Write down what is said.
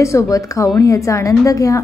सोबत खाऊन ह्याचा आनंद घ्या.